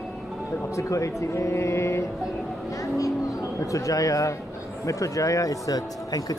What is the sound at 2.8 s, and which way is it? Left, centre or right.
Speech, left.